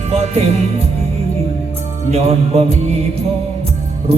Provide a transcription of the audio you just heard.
บ่เต็มที่ ย้อนบ่มีพ่อ